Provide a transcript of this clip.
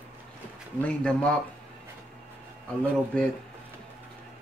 Leaned them up a little bit.